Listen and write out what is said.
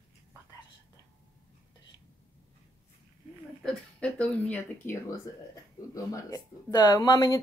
Подержите. Это у меня такие розы дома растут. Да, у мамы не.